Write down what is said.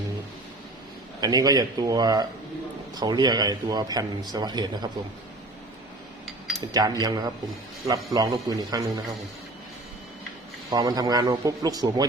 อันนี้ก็จะตัว เขาเรียกไอ้ตัวแผ่นสวัสดนะครับผม เป็นจานเอียงนะครับ ผมรับรองลูกปืนอีกครั้งหนึ่งนะครับผม พอมันทำงานมาปุ๊บลูกสูบมันก็